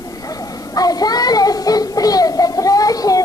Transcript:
А зараз сюрприз, запрошуємо.